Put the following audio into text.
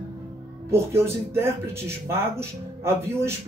Porque os intérpretes magos haviam